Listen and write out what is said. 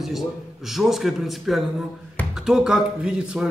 Здесь жестко и принципиально, но кто как видит свою.